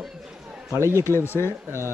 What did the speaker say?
பழைய கிளிப்ஸு.